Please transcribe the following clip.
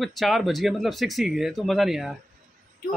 4 बज गए, मतलब 6 ही गए, तो मज़ा नहीं आया।